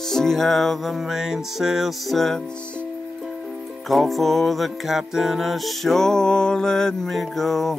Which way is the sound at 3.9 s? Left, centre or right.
Centre.